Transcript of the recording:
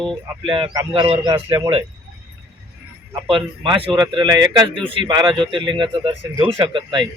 आपल्या कामगार वर्ग असल्यामुळे आपण महाशिवरात्रीला एकाच दिवशी 12 ज्योतिर्लिंगाचं दर्शन घेऊ शकत नाही.